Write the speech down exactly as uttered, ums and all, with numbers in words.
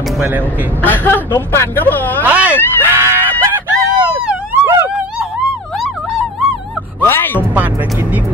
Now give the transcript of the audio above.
ไปเลยโอเค นมปั่นครับผม เฮ้ย เฮ้ยนมปั่นไปกินที่